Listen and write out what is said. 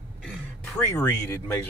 Pre-read it makes